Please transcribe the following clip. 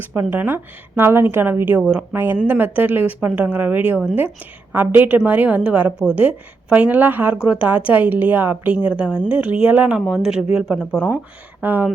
பண்ணுறேன்னா நாளான்னைக்கான வீடியோ வரும். நான் எந்த மெத்தடில் யூஸ் பண்ணுறேங்கிற வீடியோ வந்து அப்டேட்டு மாதிரி வந்து வரப்போகுது. ஃபைனலாக ஹேர் க்ரோத் ஆச்சா இல்லையா அப்படிங்கிறத வந்து ரியலாக நம்ம வந்து ரிவ்யூ பண்ண போகிறோம்.